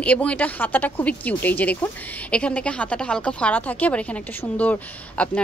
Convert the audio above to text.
এবং এটা হাতাটা খুবই কিউট, এই যে দেখুন এখান থেকে হাতাটা হালকা ফাড়া থাকে, আবার এখানে একটা সুন্দর আপনার।